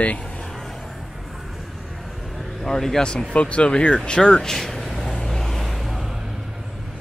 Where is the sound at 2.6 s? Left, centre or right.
Centre.